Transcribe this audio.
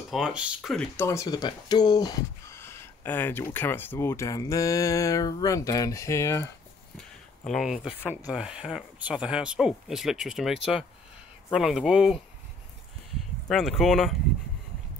The pipes, quickly dive through the back door, and it will come out through the wall down there, run down here, along the front of the house, side of the house. Oh, there's electricity meter. Run along the wall, round the corner.